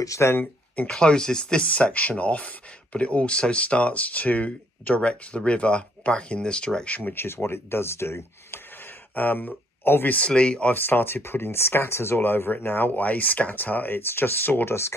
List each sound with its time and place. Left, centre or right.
0.0 s speech: left
0.8 s speech: centre
7.2 s speech: left
9.1 s speech: left
9.8 s speech: left
10.1 s speech: left
10.7 s speech: left